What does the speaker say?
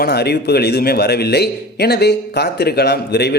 அறிவிப்புகள் எதுவுமே வரவில்லை. எனவே காத்திருக்கலாம், விரைவில்.